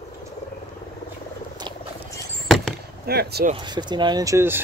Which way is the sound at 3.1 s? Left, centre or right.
Right.